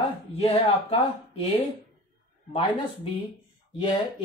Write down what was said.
ये है आपका a minus B, ये है।